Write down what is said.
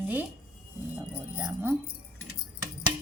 ఇందులో పోద్దాము.